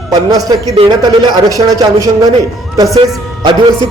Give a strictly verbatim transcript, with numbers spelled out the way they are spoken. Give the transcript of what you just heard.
पन्नास टक्के देण्यात आलेल्या आरक्षणाच्या अनुषंगाने तसेच आदिवासी.